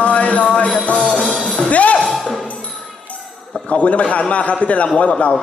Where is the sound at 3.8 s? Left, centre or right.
Left.